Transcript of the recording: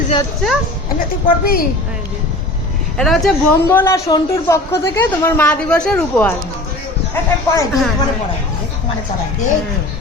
যাচ্ছে। তুই পড়বি? এটা হচ্ছে ভোম্বল আর সন্টুর পক্ষ থেকে তোমার মা দিবসের উপহার। এটা পড়াই, তোমারে পড়াই, তোমারে পড়াই।